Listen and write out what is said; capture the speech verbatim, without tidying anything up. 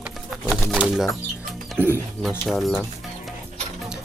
আলহামদুলিল্লাহ, মাশাআল্লাহ।